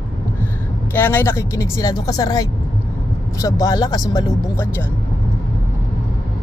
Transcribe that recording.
Kaya ngayon nakikinig sila doon ka sa right. Sa bala ka, sumalubong ka dyan.